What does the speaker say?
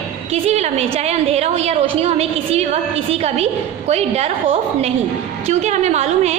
किसी भी लम्हे, चाहे अंधेरा हो या रोशनी हो, हमें किसी भी वक्त किसी का भी कोई डर खौफ नहीं, क्योंकि हमें मालूम है।